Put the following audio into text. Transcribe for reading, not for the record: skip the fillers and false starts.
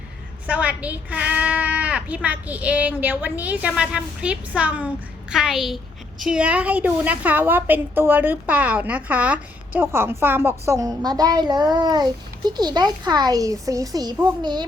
สวัสดีค่ะ พี่มากิเอง เดี๋ยววันนี้จะมาทำคลิปส่องไข่เชื้อให้ดูนะคะว่าเป็นตัวหรือเปล่านะคะ เจ้าของฟาร์มบอกส่งมาได้เลย พี่กีได้ไข่สีสีพวกนี้